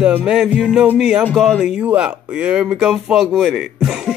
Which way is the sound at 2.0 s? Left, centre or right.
Right.